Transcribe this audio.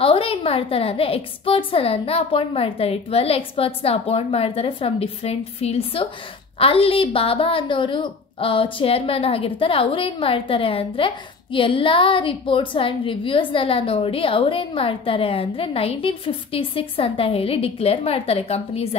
ಅವ್ರೇನು ಮಾಡ್ತಾರೆ ಅಂದರೆ ಎಕ್ಸ್ಪರ್ಟ್ಸನ್ನು ಅಪಾಯಿಂಟ್ ಮಾಡ್ತಾರೆ. 12 ಎಕ್ಸ್ಪರ್ಟ್ಸ್ನ ಅಪಾಯಿಂಟ್ ಮಾಡ್ತಾರೆ from different fields. ಅಲ್ಲಿ ಬಾಬಾ ಅನ್ನೋರು ಚೇರ್ಮನ್ ಆಗಿರ್ತಾರೆ. ಅವ್ರೇನು ಮಾಡ್ತಾರೆ ಅಂದರೆ ಎಲ್ಲ ರಿಪೋರ್ಟ್ಸ್ ಆ್ಯಂಡ್ ರಿವ್ಯೂಸ್ನೆಲ್ಲ ನೋಡಿ ಅವ್ರೇನು ಮಾಡ್ತಾರೆ ಅಂದರೆ 1956 ಅಂತ ಹೇಳಿ ಡಿಕ್ಲೇರ್ ಮಾಡ್ತಾರೆ ಕಂಪ್ನೀಸ್.